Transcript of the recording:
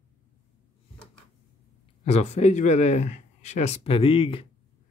Ez a fegyvere, és ez pedig